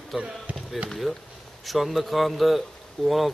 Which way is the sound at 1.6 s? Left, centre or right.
Centre.